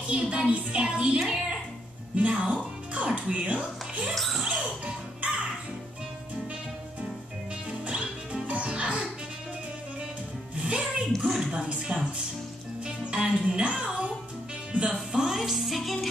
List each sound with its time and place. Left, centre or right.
0.0 s music: right
1.2 s a woman's voice: centre
2.1 s speech: right
4.1 s music: centre
7.8 s music: right
10.5 s music: right
11.2 s a sound: centre
11.5 s music: right
11.8 s music: centre; by 14.9 s right
15.1 s music: centre